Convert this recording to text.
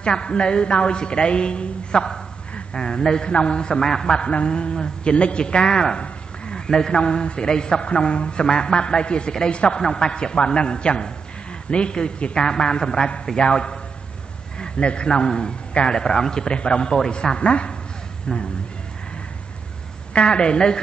ចាប់នៅដោយសេចក្តីសុខនៅក្នុងសមាបត្តិនឹងជានិច្ចកាល នៅក្នុងសេចក្តីសុខក្នុងសមាបត្តិដែលជាសេចក្តីសុខក្នុងបច្ចុប្បន្នហ្នឹង។ អញ្ចឹងនេះគឺជាការបានសម្រេចប្រយោជន៍នៅក្នុងកាលដែលព្រះអង្គជាព្រះបរមពោធិសត្វណា។ ការដែលនៅ